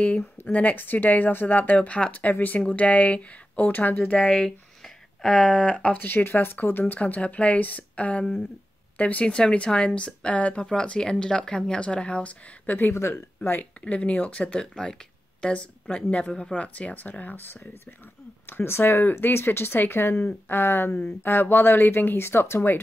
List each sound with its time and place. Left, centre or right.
0.5 s a woman's voice: left
4.2 s speech: centre
6.1 s speech: left
7.0 s a woman's voice: centre